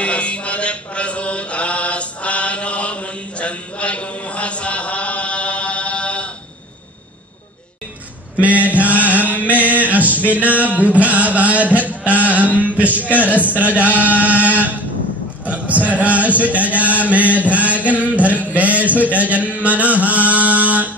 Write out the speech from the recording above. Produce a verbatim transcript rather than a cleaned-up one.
प्रसूतास्तानो मुञ्चन्त्वगुंहसः। मेधां मे अश्विना बुभावाधत्तां पुष्करस्रजा। अप्सरासु च या मेधा गन्धर्वेषु च जन्मनः।